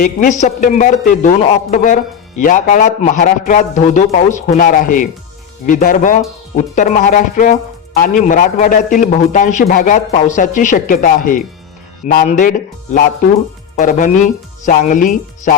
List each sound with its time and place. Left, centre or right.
0.0 s speech: left